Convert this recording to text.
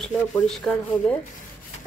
পরিষ্কার হবে।